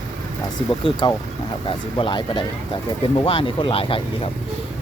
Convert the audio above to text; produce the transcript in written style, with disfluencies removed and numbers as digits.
ก็สิบ่คือเก่านะครับก็สิบ่หลายปานใดแต่เกิดเป็นเมื่อวานนี่คนหลายครับอีหลีครับ